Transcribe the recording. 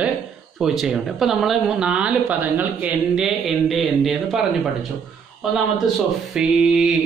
പൂച്ചയുണ്ട്. അപ്പോൾ നമ്മൾ നാല് പദങ്ങൾ എന്റെ, എന്റെ, എന്റെ എന്ന് പറഞ്ഞു പഠിച്ചു. ഒന്നാമത്തെ സൊഫി.